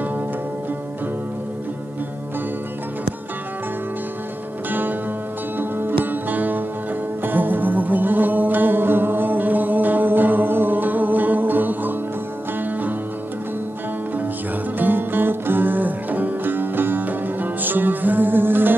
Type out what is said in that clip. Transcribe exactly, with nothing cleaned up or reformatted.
Γιατί ποτέ σου δεν.